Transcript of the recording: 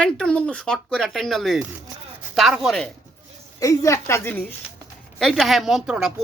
কারেন্টের মতো শর্ট করে টাইনা লয়ে যাই। তারপরে এই যে একটা জিনিস, এইটা হ্যাঁ মন্ত্রটা।